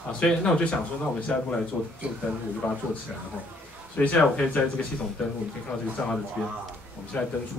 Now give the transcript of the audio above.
啊，所以那我就想说，那我们下一步来做登录，我就把它做起来了哈。所以现在我可以在这个系统登录，你可以看到这个账号在这边。我们现在登出。